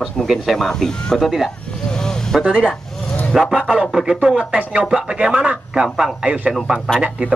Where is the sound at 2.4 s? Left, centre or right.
Centre.